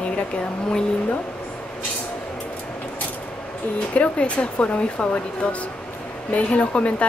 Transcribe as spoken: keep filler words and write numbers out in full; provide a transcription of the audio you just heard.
Negra queda muy lindo. Y creo que esos fueron mis favoritos. Me dejen en los comentarios.